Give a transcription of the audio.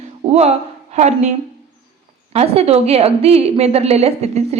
व हरणी असे दोघे अगदी मेदरलेल्या स्थितीत.